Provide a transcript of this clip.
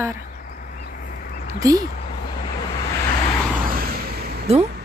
Di. No?